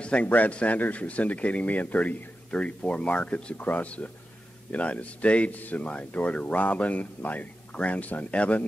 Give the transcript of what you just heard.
Thank Brad Sanders for syndicating me in 34 markets across the United States, and my daughter Robin, my grandson Evan.